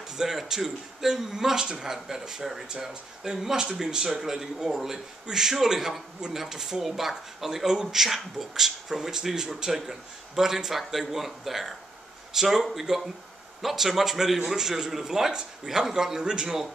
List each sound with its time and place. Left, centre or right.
0.5 s a man's voice: centre